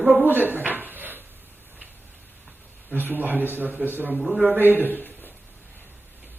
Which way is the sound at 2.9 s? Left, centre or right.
Right.